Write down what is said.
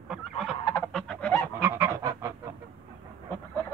(no speech)